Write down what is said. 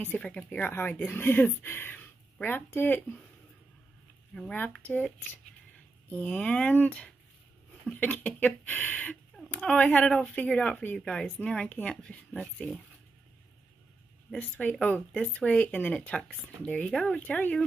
Me see if I can figure out how I did this. Wrapped it and wrapped it, and okay. Oh, I had it all figured out for you guys. Now I can't. Let's see. This way, oh, this way, and then it tucks. There you go, I tell you.